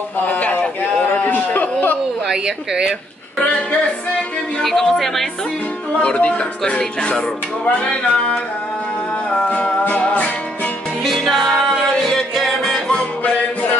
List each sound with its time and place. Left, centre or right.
0.3 s a sound: left
2.2 s speech: centre
4.6 s yodeling: centre
5.9 s speech: left
6.8 s music: centre
11.2 s music: centre